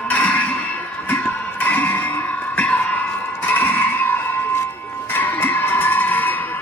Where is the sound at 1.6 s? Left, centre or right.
Left.